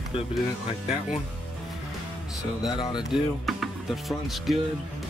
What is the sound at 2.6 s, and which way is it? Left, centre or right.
Speech, centre.